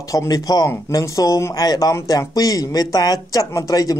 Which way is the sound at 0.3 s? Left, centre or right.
Left.